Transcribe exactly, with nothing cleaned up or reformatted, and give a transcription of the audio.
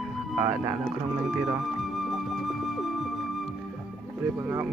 ដាក់នៅក្នុងហ្នឹងទៀតហ៎។ ព្រៀបកងោក។